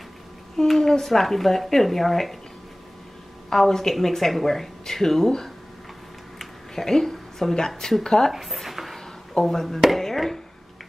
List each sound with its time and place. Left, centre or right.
0.6 s speech: centre
3.4 s a woman's voice: centre
6.3 s a sound: centre
8.0 s speech: centre
8.3 s speech: centre
8.9 s a sound: centre
9.9 s speech: centre